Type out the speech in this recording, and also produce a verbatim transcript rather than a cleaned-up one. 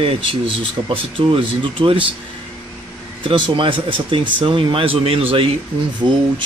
os capacitores, os indutores, transformar essa, essa tensão em mais ou menos aí um volt.